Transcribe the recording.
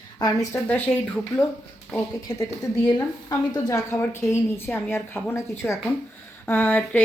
আর mister Das এই ঢুকলো, ওকে খেতে টেতে দিয়ে এলাম। আমি তো যা খাবার খেয়েই নিয়েছি, আমি আর খাবো না কিছু এখন।